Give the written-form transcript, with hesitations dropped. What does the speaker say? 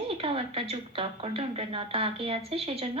এটাও একটা যুক্ত অক্ষর, দন্তের নটা আগে আছে সেজন্য।